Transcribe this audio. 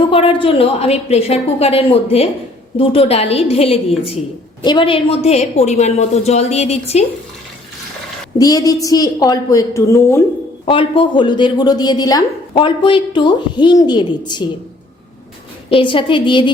করার জন্য আমি প্রেশার কুকারের মধ্যে দুটো ডালই ঢেলে দিয়েছি। এবার এর মধ্যে পরিমাণ মতো জল দিয়ে দিচ্ছি। দিয়ে দিচ্ছি অল্প একটু নুন, অল্প হলুদের গুঁড়ো দিয়ে দিলাম, অল্প একটু হিং দিয়ে দিচ্ছি। এর সাথে দিয়ে